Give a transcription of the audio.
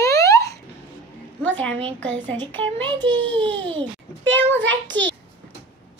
Mostrar minha coleção de Carmed. Temos aqui.